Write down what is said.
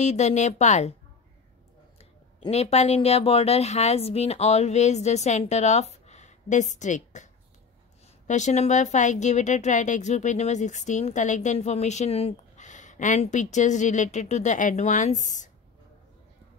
The Nepal India border has been always the center of district. Question number 5. Give it a try. Textbook page number 16. Collect the information and pictures related to the advanced.